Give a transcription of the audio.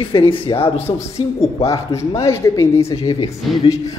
Diferenciado, são 5 quartos, mais dependências reversíveis.